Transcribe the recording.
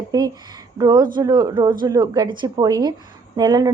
చెప్పి రోజులు రోజులు గడిచిపోయి నెలలు.